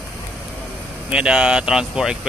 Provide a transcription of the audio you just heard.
Ini ada Transport.